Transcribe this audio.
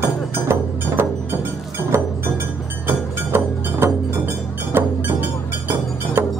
(no speech)